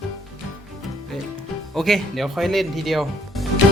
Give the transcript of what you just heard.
โอเค เดี๋ยวค่อยเล่นทีเดียว